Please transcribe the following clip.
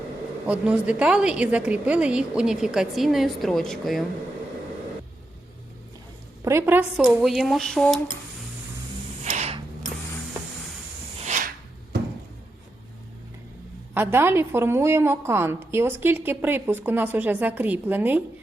Одну з деталей і закріпили їх уніфікаційною строчкою. Припрасовуємо шов. А далі формуємо кант. І оскільки припуск у нас уже закріплений,